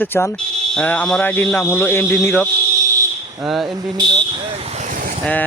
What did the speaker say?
চান, আমার আইডির নাম হলো এমডি নীরব, এমডি নীরব।